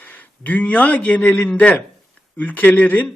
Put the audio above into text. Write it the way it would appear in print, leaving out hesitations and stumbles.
Dünya genelinde ülkelerin